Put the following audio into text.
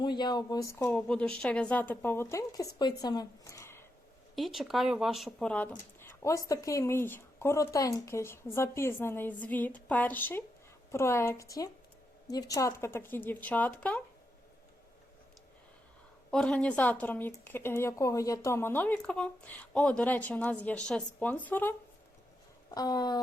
Я обов'язково буду ще в'язати павутинки спицями і чекаю вашу пораду. Ось такий мій коротенький запізнений звіт, перший в проєкті. Дівчатка такі дівчатка, організатором якого є Тома Новікова. О, до речі, у нас є ще спонсори.